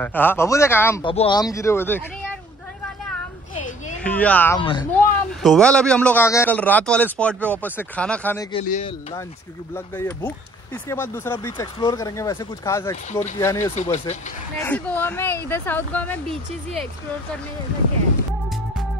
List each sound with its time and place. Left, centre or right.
0.0 s speech: centre
4.0 s a man's voice: centre
5.4 s a man's voice: centre
8.5 s a man's voice: centre
9.8 s speech: centre
13.7 s a man's voice: left
14.6 s speech: centre